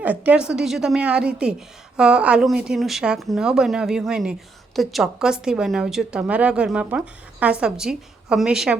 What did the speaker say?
અત્યાર સુધી જો તમે આ રીતે આલુ મેથીનું શાક ન બનાવ્યું હોય ને, તો ચોક્કસથી બનાવજો. તમારા ઘરમાં પણ આ સબ્જી હંમેશા.